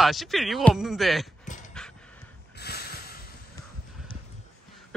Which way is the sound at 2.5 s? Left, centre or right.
Left.